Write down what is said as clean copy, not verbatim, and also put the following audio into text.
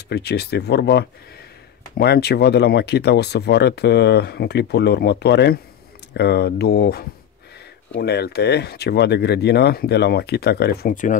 Despre ce este vorba. Mai am ceva de la Makita, o să vă arăt în clipurile următoare. Două unelte, ceva de grădină de la Makita care funcționează.